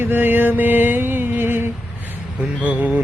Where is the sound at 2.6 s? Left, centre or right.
Right.